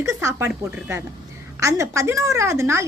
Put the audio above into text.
சாப்பாடு போட்டிருக்காங்க. அந்த 11வது நாள்.